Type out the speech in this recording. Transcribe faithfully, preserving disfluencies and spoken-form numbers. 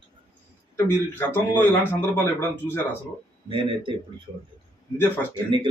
అంటే మీరు గతంలో ఇలాంటి సందర్భాలు ఎప్పుడైనా చూసారా అసలు? నేనైతే ఎప్పుడు చూడలేదు. ఇదే ఫస్ట్. ఎన్నికల.